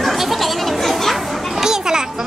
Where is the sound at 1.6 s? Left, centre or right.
Centre.